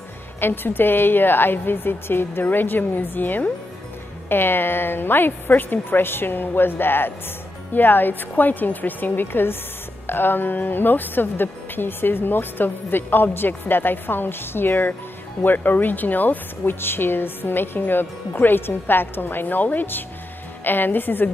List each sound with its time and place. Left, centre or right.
0.4 s a woman's voice: left